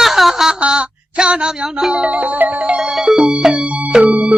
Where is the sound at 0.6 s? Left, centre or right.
Right.